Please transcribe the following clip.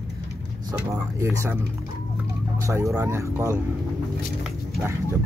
Sama irisan sayurannya kol. Dah cukup.